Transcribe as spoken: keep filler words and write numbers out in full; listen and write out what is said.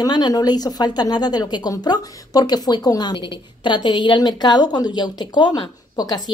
Semana no le hizo falta nada de lo que compró porque fue con hambre. Trate de ir al mercado cuando ya usted coma, porque así.